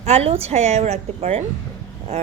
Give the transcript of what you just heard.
আলো ছায়ায়ও রাখতে পারেন।